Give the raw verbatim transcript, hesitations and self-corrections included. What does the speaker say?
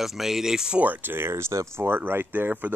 Made a fort. There's the fort right there for the